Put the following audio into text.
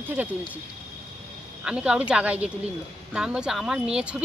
থেকে তুলছি, আমি কারোর জায়গায় গিয়ে তুলিনি। তা আমি বলছি আমার মেয়ের ছবি।